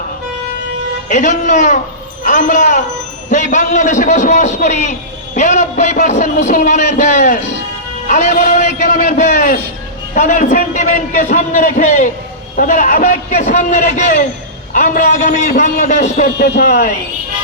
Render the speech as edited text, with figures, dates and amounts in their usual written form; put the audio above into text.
এজন্য আমরা যেই বাংলাদেশে বসবাস করি, 92% মুসলমানের দেশ, আলেম ওলামায়ে কেরামের দেশ, তাদের সেন্টিমেন্টকে সামনে রেখে, তাদের আবেগকে সামনে রেখে আমরা আগামী বাংলাদেশ করতে চাই।